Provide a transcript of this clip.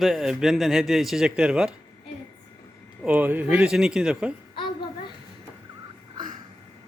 Benden hediye içecekler var. Evet. O Hulusi'ninkini de koy. Al baba.